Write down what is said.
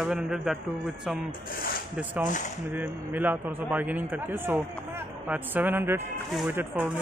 700, that too with some discount मुझे मिला थोड़ा सा बार्गेनिंग करके। So at 700 he waited for only.